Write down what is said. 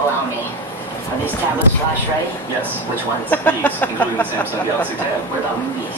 Allow me. Are these tablets flash ready? Yes. Which ones? These, including the Samsung Galaxy Tab. What about movies?